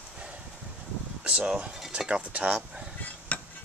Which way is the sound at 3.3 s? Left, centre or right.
Left.